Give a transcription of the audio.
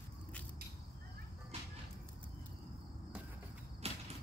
(no speech)